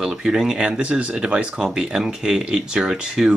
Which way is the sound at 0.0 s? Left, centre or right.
Centre.